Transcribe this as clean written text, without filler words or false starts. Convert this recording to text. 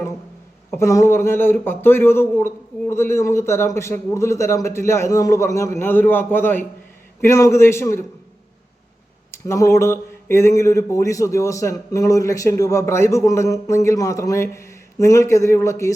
അപ്പോൾ നമ്മൾ പറഞ്ഞാൽ ഒരു 10ഓ 20ഓ കൂടുതൽ നമുക്ക് തരാം, പക്ഷേ കൂടുതൽ തരാൻ പറ്റില്ല എന്ന് നമ്മൾ പറഞ്ഞാൽ പിന്നെ അതൊരു വാഗ്വാദമായി. പിന്നെ നമുക്ക് ദേഷ്യം വരും. നമ്മളോട് ഏതെങ്കിലും ഒരു പോലീസ് ഉദ്യോഗസ്ഥൻ നിങ്ങൾ 1 ലക്ഷം രൂപ ബ്രൈബ് കൊണ്ടുവന്നെങ്കിൽ മാത്രമേ നിങ്ങൾക്കെതിരെയുള്ള കേസ്.